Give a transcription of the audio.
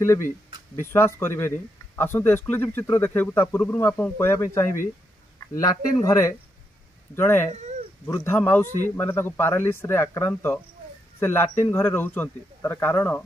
ଦେଖିଲେ ବି ବିଶ୍ୱାସ କରିବେନି। ଆସନ୍ତୁ ଏକ୍ସକ୍ଲୁସିଭ ଚିତ୍ର ଦେଖେଇବୁ। ତା ପୂର୍ବରୁ ମୁଁ ଆପଣଙ୍କୁ କହିବା ପାଇଁ ଚାହିଁବି, ଲାଟିନ୍ ଘରେ ଜଣେ ବୃଦ୍ଧା ମାଉସୀ, ମାନେ ତାଙ୍କୁ ପାରାଲିସରେ ଆକ୍ରାନ୍ତ, ସେ ଲାଟିନ୍ ଘରେ ରହୁଛନ୍ତି। ତାର କାରଣ।